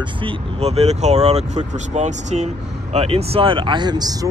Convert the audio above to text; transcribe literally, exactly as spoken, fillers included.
Feet, La Veta, Colorado Quick Response Team. Uh, inside, I have installed.